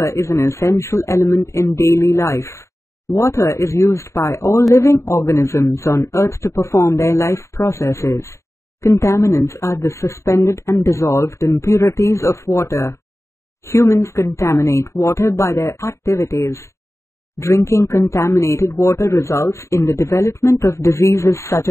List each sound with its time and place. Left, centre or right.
0.0 s speech: left